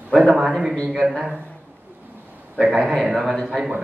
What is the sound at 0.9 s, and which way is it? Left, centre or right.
Speech, centre.